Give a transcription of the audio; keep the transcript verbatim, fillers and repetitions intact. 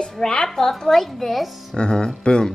Wrap up like this. Uh-huh. Boom.